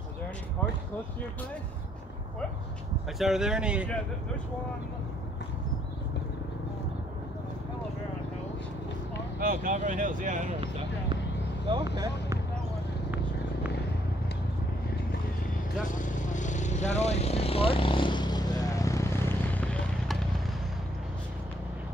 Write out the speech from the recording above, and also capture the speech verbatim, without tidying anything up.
Are there any courts close to your place? What? I said, are there any? Yeah, th- there's one. Uh, there's uh, Calavera Hills Park. Oh, Calavera Hills. Yeah, I know that. Yeah. Oh, okay. The problem with that one is it's usually, usually Is that, is that only two courts? Yeah. Yeah.